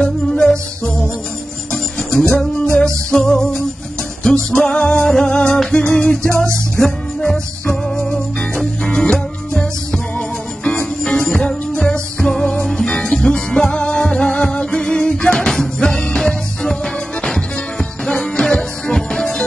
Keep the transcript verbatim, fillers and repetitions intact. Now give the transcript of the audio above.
Grandes son, grandes son tus maravillas, grandes son, grandes son, grandes son tus maravillas, grandes son, grandes son.